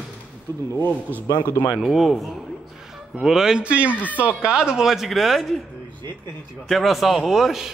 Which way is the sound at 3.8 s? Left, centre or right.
Left.